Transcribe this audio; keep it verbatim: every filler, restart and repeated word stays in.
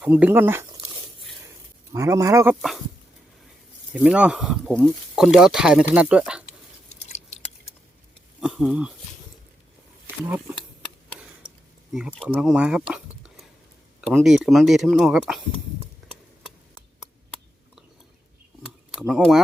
ผมดึงก่อนนะ มาแล้วมาแล้วครับ เห็นไหมเนาะผมคนเดียวถ่ายไม่ถนัดด้วย อื้อหือ นะครับ นี่ครับกำลังออกมาครับ กำลังดีดกำลังดีดให้มันออกครับ กำลังออกมา